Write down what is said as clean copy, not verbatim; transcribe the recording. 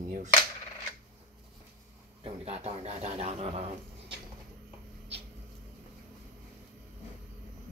Use.